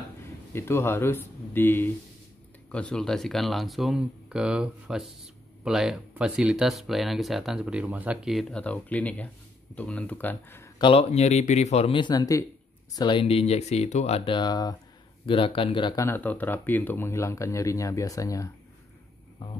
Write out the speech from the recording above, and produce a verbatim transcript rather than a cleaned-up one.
Itu harus dikonsultasikan langsung ke fas-, pelay-, fasilitas pelayanan kesehatan seperti rumah sakit atau klinik ya, untuk menentukan. Kalau nyeri piriformis nanti selain diinjeksi itu ada gerakan-gerakan atau terapi untuk menghilangkan nyerinya biasanya. Oh.